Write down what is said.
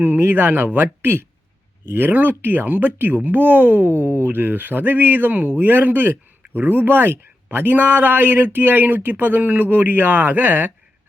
மீதான வட்டி 259% உயர்ந்து ரூபாய் 16,511 கோடியாக.